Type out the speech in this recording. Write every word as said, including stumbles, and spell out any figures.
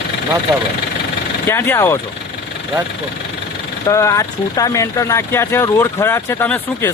નાથાભાઈ. ક્યાંથી આવો છો? રાજકોટ. તો આ છૂટા મેન્ટર નાખ્યા છે, રોડ ખરાબ છે, તમે શું કહેશો?